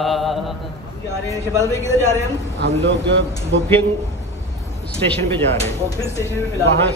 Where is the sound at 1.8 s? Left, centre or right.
Centre.